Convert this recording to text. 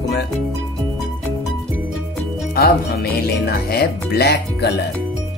अब हमें लेना है ब्लैक कलर।